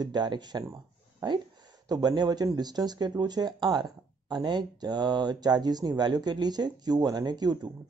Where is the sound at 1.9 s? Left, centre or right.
Right.